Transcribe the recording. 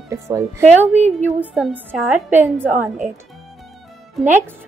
Beautiful. Here we've used some star pins on it. Next,